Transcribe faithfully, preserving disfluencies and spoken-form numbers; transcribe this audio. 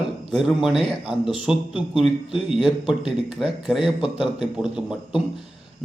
வெறுமனே அந்த சொத்து குறித்து ஏற்பட்டிருக்கிற கிரயப்பத்திரத்தை பொறுத்து மட்டும்.